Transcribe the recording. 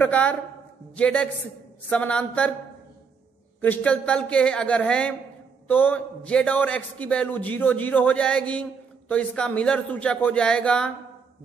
प्रकार ZX समानांतर crystal तल के अगर है तो Z और X की वैल्यू 0 0 हो जाएगी, तो इसका मिलर सूचक हो जाएगा।